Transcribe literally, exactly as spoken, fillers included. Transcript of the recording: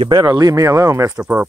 You better leave me alone, Mister Purple.